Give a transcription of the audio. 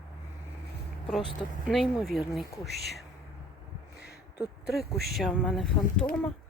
Просто неймовірний кущ. Тут три куща в мене фантома.